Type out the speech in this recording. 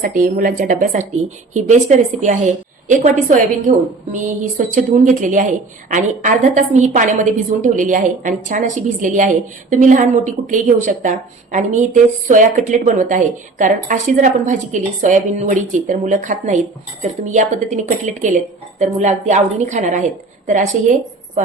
मुलांच्या डब्यासाठी ही best recipe आहे. एक वाटी सोयाबीन घेऊन मी ही स्वच्छ धुवून घेतलेली आहे आणि अर्धा तास मी ही पाण्यामध्ये भिजवून ठेवलेली आहे आणि छान अशी भिजलेली आहे. तुम्ही लहान मोठी कुठलीही घेऊ शकता. आणि मी इथे सोया कटलेट बनवत आहे, कारण अशी जर आपण भाजी केली सोयाबीन वडीची तर मुलं खात नाहीत. तर तुम्ही या पद्धतीने कटलेट केलेत तर मुलं अगदी आवडीने खाणार आहेत. तर असे हे.